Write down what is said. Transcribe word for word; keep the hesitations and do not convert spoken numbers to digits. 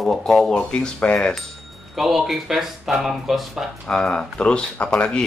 Co-working space. Co-working space Tamam Kos, Pak. Ah, terus apalagi?